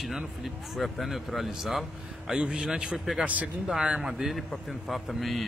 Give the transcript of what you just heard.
Tirando, o Felipe foi até neutralizá-lo. Aí o vigilante foi pegar a segunda arma dele para tentar também.